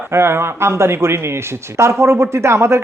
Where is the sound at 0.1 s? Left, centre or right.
Right.